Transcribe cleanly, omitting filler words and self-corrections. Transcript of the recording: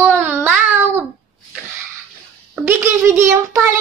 Mau bikin video yang paling